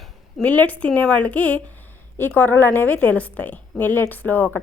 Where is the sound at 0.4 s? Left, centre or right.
Centre.